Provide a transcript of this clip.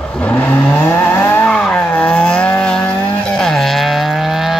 (no speech)